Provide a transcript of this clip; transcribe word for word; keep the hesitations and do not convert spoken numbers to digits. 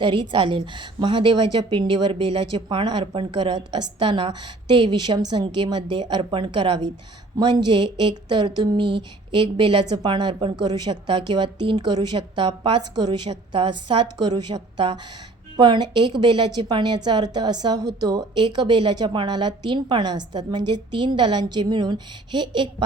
तरी चालेल. महादेवाच्या पिंडीवर बेलाचे पान अर्पण करत असताना ते विषम संख्येमध्ये अर्पण करावीत. म्हणजे एकतर तुम्ही एक बेलाचं पान अर्पण करू शकता किंवा तीन करू शकता, पाच करू शकता, सात करू शकता. पण एक बेलाचे पान याचा अर्थ असा होतो, एक बेलाच्या पानाला तीन पानं असतात, म्हणजे तीन दलांचे मिळून हे एक.